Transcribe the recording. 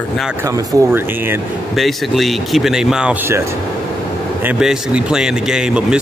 Not coming forward and basically keeping their mouth shut and basically playing the game of Mr.